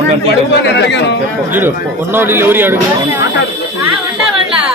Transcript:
ఉన్నవాళ్ళు ఎవరు అడుగు.